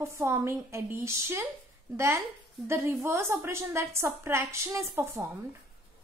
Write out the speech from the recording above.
Performing addition, then the reverse operation, that subtraction, is performed.